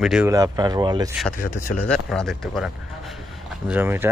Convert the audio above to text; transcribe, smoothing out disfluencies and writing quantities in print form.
ভিডিওগুলো আপনার ওয়ার্ল্ডের সাথে সাথে চলে যায়, আপনারা দেখতে পারেন জমিটা।